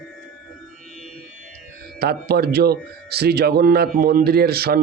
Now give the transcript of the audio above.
তাৎপর্য: শ্রী জগন্নাথ মন্দিরের।